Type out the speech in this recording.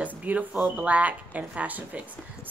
Just beautiful, black, and Fashion Fix.